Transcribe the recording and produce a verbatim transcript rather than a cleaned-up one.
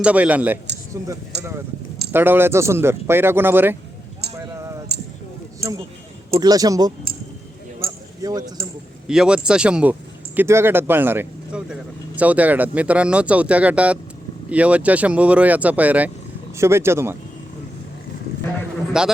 कोणता बैल आणलाय? सुंदर तडावळ्याचा. तडवळ्याचा सुंदर. पैरा कुणा बरं आहे? पहिला शंभू. कुठला शंभू? यवतचा शंभू. यवतचा शंभू. कितव्या गटात पाळणार आहे? चौथ्या गटात. चौथ्या गटात. मित्रांनो, चौथ्या गटात यवतच्या शंभूबरोबर याचा पैरा आहे. शुभेच्छा तुम्हाला दादा.